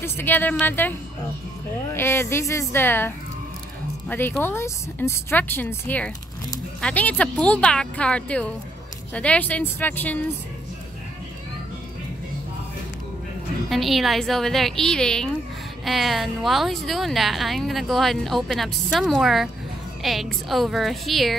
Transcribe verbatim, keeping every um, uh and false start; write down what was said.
This together, Mother? Of course. Uh, this is the, what do you call this? Instructions here. I think it's a pullback car too. So there's the instructions. And Eli's over there eating. And while he's doing that, I'm gonna go ahead and open up some more eggs over here.